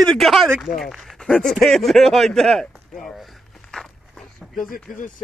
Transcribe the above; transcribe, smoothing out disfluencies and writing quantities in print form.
The guy that stands there like that. Does it?